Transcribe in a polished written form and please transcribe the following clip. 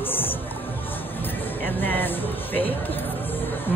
And then fig.